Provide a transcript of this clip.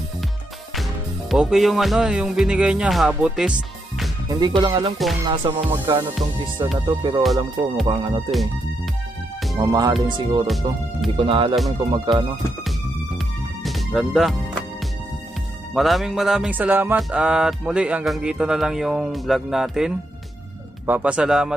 Okay yung ano, yung binigay niya, Habotest. Hindi ko lang alam kung nasa magkano tong tester na to, pero alam ko mukhang ano to eh. Mamahalin siguro to. Hindi ko na alamin kung magkano. Ganda. Maraming maraming salamat at muli hanggang dito na lang yung vlog natin. Papasalamat.